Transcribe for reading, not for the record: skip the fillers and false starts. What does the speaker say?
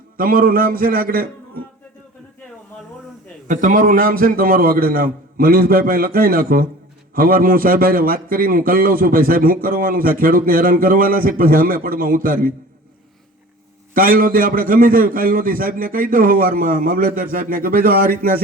તમારું નામ છે ને આગળ, તમારું નામ છે ને, તમારું આગળ નામ મનીષભાઈ પાસે લખાઈ નાખો. હવાર હું સાહેબ હારે વાત કરીને હું કરી લઉં છું, ભાઈ સાહેબ, હું કરવાનું છે? આ ખેડૂતને હેરાન કરવાના છે કે પછી અમે પડમાં ઉતારવી? કાલનો દી આપણે ખમી જાય. કાલનો દી સાહેબને કહી દઉં હવારમાં, મામલતદાર સાહેબને, કે ભાઈ જો આ રીતના છે.